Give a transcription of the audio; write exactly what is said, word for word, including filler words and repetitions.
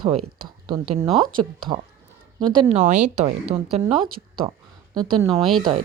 থয়ে থ, দন্তের ন যোগ ধ, দন্তের নয়ে তয়, দন্তের ন যোগ ত, দন্তের নয়ে দয়।